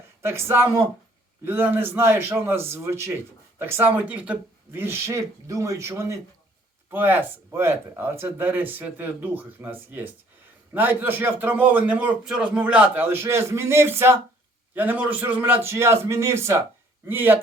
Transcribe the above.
Так само людина не знає, що в нас звучить. Так само ті, хто вірші, думають, що вони поети, але це дари Святих Духів в нас є. Навіть те, що я втрамований, не можу все розмовляти, але що я змінився, я не можу все розмовляти, чи я змінився. Ні, я.